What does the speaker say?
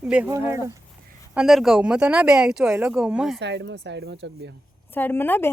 બેહો હેડો. અંદર ઘઉંમાં તો ના બે ચોયલો ઘઉંમાં. સાઈડમાં સાઈડમાં ચોક બે. સાઈડમાં ના બે.